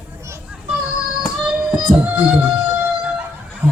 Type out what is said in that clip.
चला, इकडे.